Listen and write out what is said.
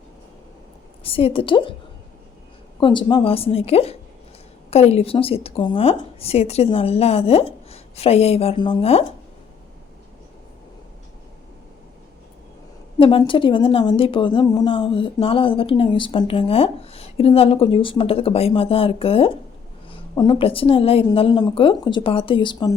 சேர்த்துட்டு கொஞ்சமாக வாசனைக்கு கறி லீவ்ஸும் சேர்த்துக்கோங்க. சேர்த்துட்டு இது நல்லா அது ஃப்ரை ஆகி வரணுங்க. இந்த மண்சட்டி வந்து நான் வந்து இப்போ வந்து மூணாவது நாலாவது வாட்டி நான் யூஸ் பண்ணுறேங்க. இருந்தாலும் கொஞ்சம் யூஸ் பண்ணுறதுக்கு பயமாக தான் இருக்குது. ஒன்றும் பிரச்சனை இல்லை, இருந்தாலும் நமக்கு கொஞ்சம் பார்த்து யூஸ் பண்ணணும்.